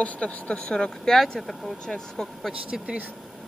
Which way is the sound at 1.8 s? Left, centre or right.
Centre.